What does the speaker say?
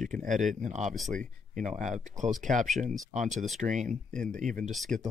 You can edit and obviously, you know, add closed captions onto the screen and even just get the